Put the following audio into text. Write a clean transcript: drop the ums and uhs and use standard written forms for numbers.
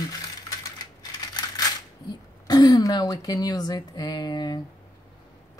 Now we can use it.